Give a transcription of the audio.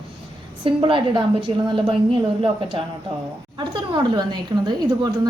സിമ്പിളായിട്ട് ഇടാൻ പറ്റിയുള്ള നല്ല ഭംഗിയുള്ള ഒരു ലോക്കറ്റാണ് കേട്ടോ. അടുത്തൊരു മോഡൽ വന്നേക്കുന്നത് ഇതുപോലത്തെ.